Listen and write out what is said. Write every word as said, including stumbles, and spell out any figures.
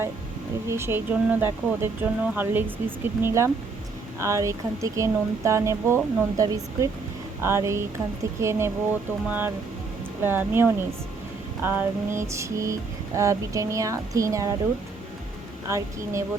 সেই জন্য দেখো ওদের জন্য হরলিক্স বিস্কিট নিলাম। আর এখান থেকে নোনতা নেব, নোনতা বিস্কুট। আর এইখান থেকে নেব তোমার মেয়োনিজ। আর নিয়েছি Britannia thin arrowroot. আর কি নেব?